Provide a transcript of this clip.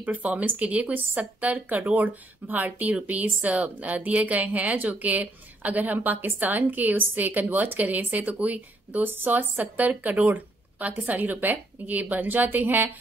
Performance के लिए कोई 70 करोड़ भारतीय रुपीस दिए गए हैं, जो कि अगर हम पाकिस्तान के उससे कन्वर्ट करें इसे तो कोई 270 करोड़ पाकिस्तानी रुपए ये बन जाते हैं।